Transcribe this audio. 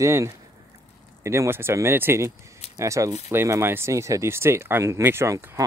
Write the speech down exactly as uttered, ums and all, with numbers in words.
Then, and then once I start meditating and I start laying my mind into a deep state, I make sure I'm calm.